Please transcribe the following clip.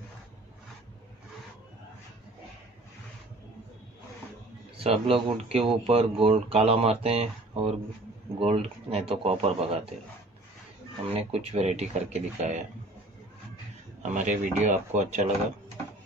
सब लोग वुड के ऊपर गोल्ड काला मारते हैं और गोल्ड नहीं तो कॉपर भगाते हैं। हमने कुछ वैरायटी करके दिखाया है। हमारे वीडियो आपको अच्छा लगा।